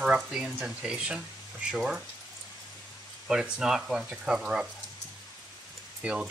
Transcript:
Cover up the indentation for sure, but it's not going to cover up the old